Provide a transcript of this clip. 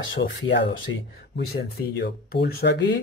Asociado, sí, muy sencillo. Pulso aquí.